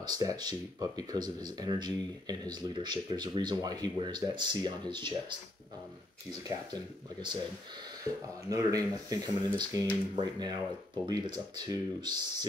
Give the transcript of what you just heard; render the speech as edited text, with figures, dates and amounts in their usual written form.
stat sheet, but because of his energy and his leadership. There's a reason why he wears that C on his chest. He's a captain, like I said. Notre Dame, I think, coming in this game right now, I believe it's up to